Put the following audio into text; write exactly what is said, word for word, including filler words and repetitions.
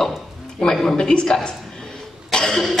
You might remember these guys.